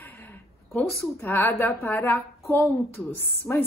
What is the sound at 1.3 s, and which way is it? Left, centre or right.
A woman's voice, left.